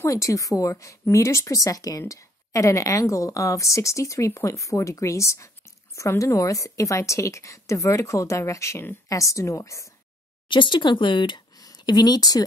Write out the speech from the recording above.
2.24 meters per second at an angle of 63.4 degrees from the north if I take the vertical direction as the north. Just to conclude, if you need to